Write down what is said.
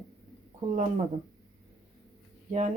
Kullanmadım. Yani.